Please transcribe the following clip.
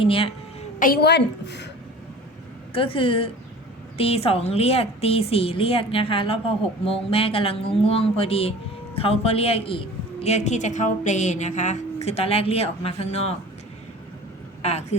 เนี้ยไอ้อ้วน ก็คือ ตี 2เรียกตี 4เรียกนะคะ แล้วพอ6 โมงแม่กำลังง่วงๆพอดีเขาก็เรียกอีก เรียกที่จะเข้าเปลนะคะ คือตอนแรกเรียกออกมาข้างนอก คือ